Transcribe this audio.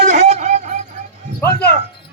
कौन सा?